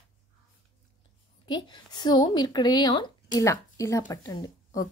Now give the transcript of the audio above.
Okay, so మీరు crayon ఇలా ఇలా పట్టండి.